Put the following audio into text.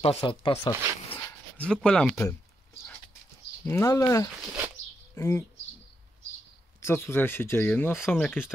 Passat, Passat. Zwykłe lampy. No ale co tutaj się dzieje? No są jakieś